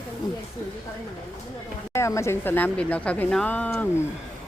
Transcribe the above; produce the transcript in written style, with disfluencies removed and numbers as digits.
แล้วมาถึงสนามบินแล้วค่ะพี่น้อง